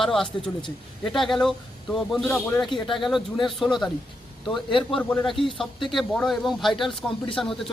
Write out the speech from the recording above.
আরও আসতে চলেছে। এটা গেল। তো বন্ধুরা বলে রাখি, এটা গেল জুনের 16 তারিখ। তো এরপর বলে রাখি, সবথেকে বড় এবং ভাইটালস কম্পিটিশান হতে।